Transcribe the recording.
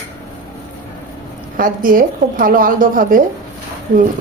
হাত দিয়ে খুব ভালো আলতোভাবে।